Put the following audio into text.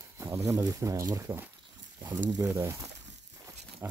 Waa laga nadiifinaya marka wax lagu beerayo.